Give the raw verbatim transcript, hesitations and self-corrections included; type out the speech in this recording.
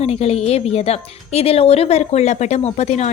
ஏவுகணைகளை ஏவியது. இதில் ஒருவர் கொல்லப்பட்டு முப்பத்தி.